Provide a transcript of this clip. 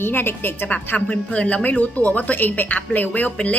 นี้เนี่ยเด็กๆจะแบบทำเพลินๆ แล้วไม่รู้ตัวว่าตัวเองไป up level เป็นเล